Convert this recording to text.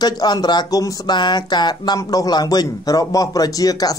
កិច្ចអន្តរាគមន៍ស្ដារការដាំដុះឡើងវិញរបស់ប្រជាកសិ